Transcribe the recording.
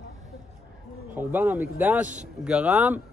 חורבן המקדש גרם.